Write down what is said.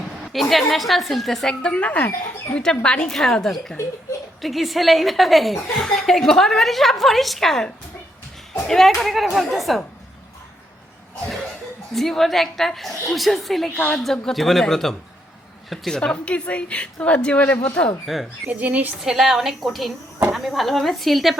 International ছিলতেছে একদম না, দুইটা বাড়ি খাওয়া দরকার। তুই কি ছেলে এইভাবে ঘর বাড়ি সব পরিষ্কার এভাবে করে করে বলতেছো? জীবনে একটা কুসুর ছেলে খাওয়ার যোগ্যতা নাই। জীবনে প্রথম, সত্যি কথা। সব কিছুই তোমার জীবনে প্রথম। হ্যাঁ। এই জিনিস ছেলা অনেক কঠিন, আমি ভালোভাবে ছিলতে।